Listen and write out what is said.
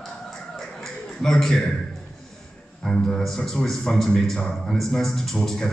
No kidding. And so it's always fun to meet up, and it's nice to tour together.